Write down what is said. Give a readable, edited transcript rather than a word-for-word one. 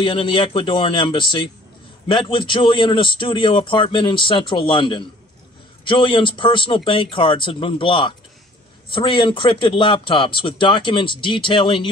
In the Ecuadoran embassy, met with Julian in a studio apartment in central London. Julian's personal bank cards had been blocked. 3 encrypted laptops with documents detailing